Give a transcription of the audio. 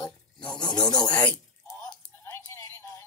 No, no, no, no, hey!